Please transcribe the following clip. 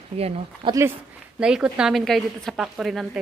Ayan, oh. At least, naikot namin kayo dito sa factory ng